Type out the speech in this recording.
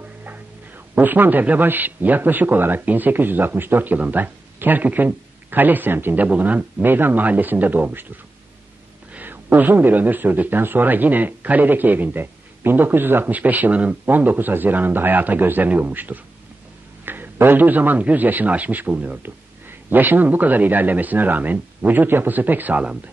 Osman Teplebaş yaklaşık olarak 1864 yılında Kerkük'ün Kale semtinde bulunan Meydan Mahallesi'nde doğmuştur. Uzun bir ömür sürdükten sonra yine kaledeki evinde 1965 yılının 19 Haziran'ında hayata gözlerini yummuştur. Öldüğü zaman 100 yaşını aşmış bulunuyordu. Yaşının bu kadar ilerlemesine rağmen vücut yapısı pek sağlamdı.